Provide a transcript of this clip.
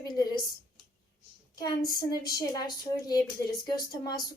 Kendisine bir şeyler söyleyebiliriz. Göz teması.